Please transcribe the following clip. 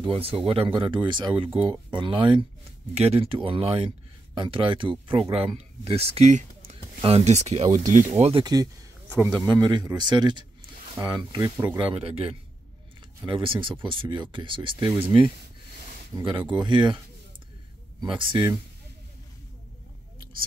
One. So what I'm gonna do is I will go online, get into online and try to program this key and this key. I will delete all the key from the memory, reset it and reprogram it again, and everything's supposed to be okay. So stay with me. I'm gonna go here, Maxim.